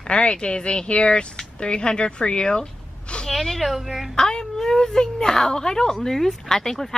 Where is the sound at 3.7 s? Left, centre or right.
Centre.